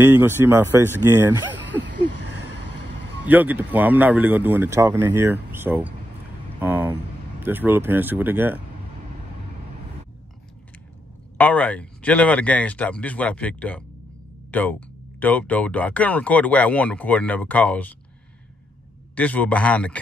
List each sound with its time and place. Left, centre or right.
0.0 s speech: centre
1.8 s a sound: right
3.3 s speech: centre
11.3 s speech: centre
19.1 s speech: centre